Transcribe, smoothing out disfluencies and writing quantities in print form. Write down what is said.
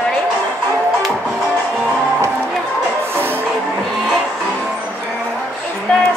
Esta